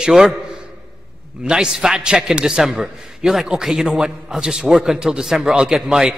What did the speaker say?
Sure. Nice fat check in December. You're like, okay, you know what? I'll just work until December. I'll get my